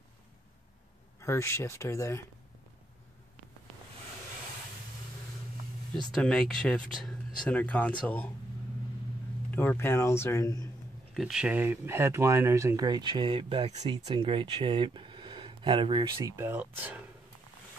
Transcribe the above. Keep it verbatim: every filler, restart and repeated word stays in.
Hurst shifter there. Just a makeshift center console. Door panels are in good shape. Headliners in great shape. Back seats in great shape. Had a rear seat belts.